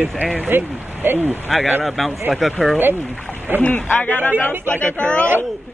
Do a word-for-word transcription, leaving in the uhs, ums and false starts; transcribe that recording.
Ass. Ooh, ooh, I gotta bounce like a curl. Ooh, ooh, I gotta bounce like a curl.